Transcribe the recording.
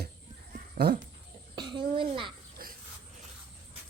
어? 몰라.